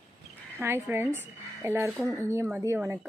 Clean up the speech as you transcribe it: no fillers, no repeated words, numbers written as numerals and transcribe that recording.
Hi friends, எல்லாருக்கும் இனிய மதிய வணக்கம்.